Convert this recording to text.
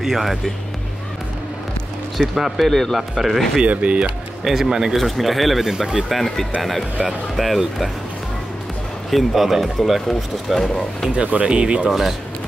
Ihan heti. Sitten vähän peliläppäri revieviin ja ensimmäinen kysymys, minkä helvetin takia tän pitää näyttää tältä. Hintaa tälle tulee 16 euroa. Intel Core i5.